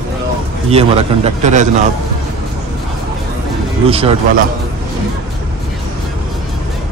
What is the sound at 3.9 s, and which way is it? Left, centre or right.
Speech, centre.